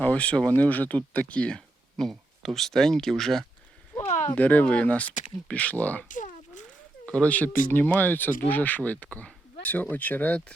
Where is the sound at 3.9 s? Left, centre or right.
Left.